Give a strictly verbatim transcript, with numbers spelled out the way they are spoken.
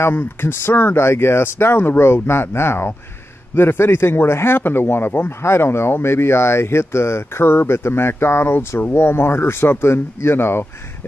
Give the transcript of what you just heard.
I'm concerned, I guess, down the road, not now, that if anything were to happen to one of them, I don't know, maybe I hit the curb at the McDonald's or Walmart or something, you know,